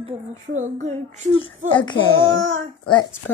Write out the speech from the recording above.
Okay, let's put.